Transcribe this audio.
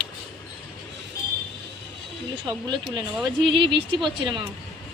এগুলো সবগুলো তুলে নেবো। আবার ঝিরিঝিরি বৃষ্টি পড়ছে রে মা।